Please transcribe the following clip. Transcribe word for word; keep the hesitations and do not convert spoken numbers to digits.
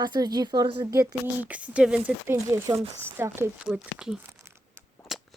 Asus GeForce G T X dziewięćset pięćdziesiąt z takiej płytki.